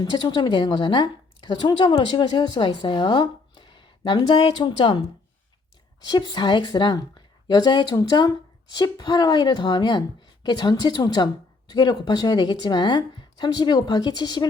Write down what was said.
전체 총점이 되는 거잖아. 그래서 총점으로 식을 세울 수가 있어요. 남자의 총점 14x랑 여자의 총점 18y를 더하면 이게 전체 총점 두 개를 곱하셔야 되겠지만 32 곱하기 71.